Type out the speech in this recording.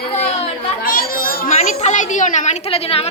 মানির থালায় দিও না, মানির থালায় দিও না। আমার।